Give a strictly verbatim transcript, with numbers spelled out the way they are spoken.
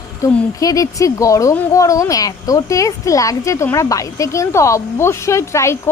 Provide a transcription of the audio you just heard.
তো মুখে দিচ্ছি গরম গরম, এত টেস্ট লাগছে, তোমরা বাড়িতে কিন্তু অবশ্যই ট্রাই।